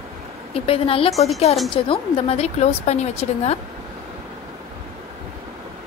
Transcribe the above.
இப்போ இது நல்லா கொதிக்க ஆரம்பித்ததும் இந்த மாதிரி க்ளோஸ் பண்ணி வச்சுடுங்க.